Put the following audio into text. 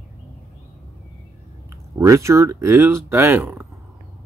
Richard is down.